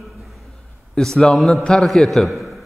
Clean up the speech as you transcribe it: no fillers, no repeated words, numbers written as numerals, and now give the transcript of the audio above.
Islomni tark etib.